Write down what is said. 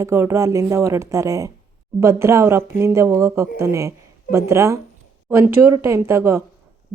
ಗೌಡ್ರು ಅಲ್ಲಿಂದ ಹೊರಡ್ತಾರೆ. ಭದ್ರ ಅವ್ರ ಅಪ್ಪನಿಂದ ಹೋಗೋಕೆ ಹೋಗ್ತಾನೆ. ಭದ್ರ, ಒಂಚೂರು ಟೈಮ್ ತಗೋ.